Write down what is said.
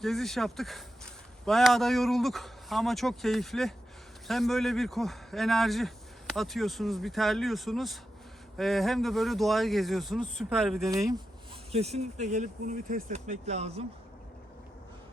Geziş yaptık. Bayağı da yorulduk ama çok keyifli. Hem böyle bir enerji atıyorsunuz, bir terliyorsunuz. Hem de böyle doğayı geziyorsunuz. Süper bir deneyim. Kesinlikle gelip bunu bir test etmek lazım.